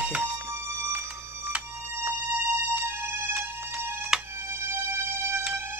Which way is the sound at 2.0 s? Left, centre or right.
Right.